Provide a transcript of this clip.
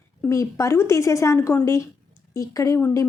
మీ పరువు తీసేసా అనుకోండి. ఇక్కడే ఉండి.